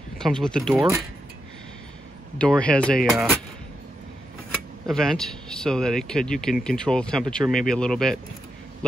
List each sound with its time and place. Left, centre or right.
0.2 s speech: centre
2.3 s speech: centre
4.8 s speech: centre